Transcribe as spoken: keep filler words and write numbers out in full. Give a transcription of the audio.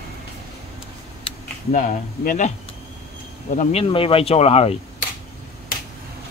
ណាមានទេបើតែមានមេវាយចូលហើយ។